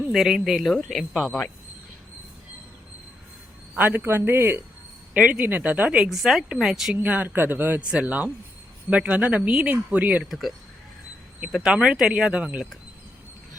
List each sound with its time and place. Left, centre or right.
0.1 s speech: centre
3.8 s a man's voice: right
5.1 s speech: centre
6.9 s a man's voice: centre
10.2 s speech: centre